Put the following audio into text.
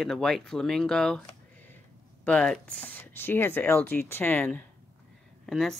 And the white flamingo, but she has a LG10, and that's